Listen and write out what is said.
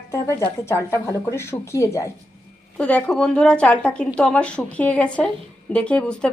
হবে যাতে চালটা ভালো করে শুকিয়ে যায়। তো দেখো বন্ধুরা, চালটা কিন্তু আমার শুকিয়ে গেছে, দেখে বুঝতে।